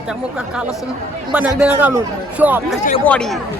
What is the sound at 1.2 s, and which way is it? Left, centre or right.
Speech, centre.